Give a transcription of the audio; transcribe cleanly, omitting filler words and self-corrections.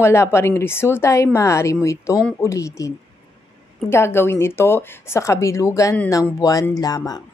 Wala pa ring resulta ay maaari mo itong ulitin. Gagawin ito sa kabilugan ng buwan lamang.